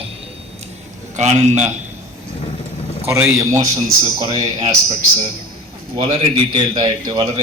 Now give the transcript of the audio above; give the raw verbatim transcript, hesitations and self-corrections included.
കാണുന്ന കുറേ എമോഷൻസ്, കുറേ ആസ്പെക്ട്സ് വളരെ ഡീറ്റെയിൽഡ് ആയിട്ട് വളരെ.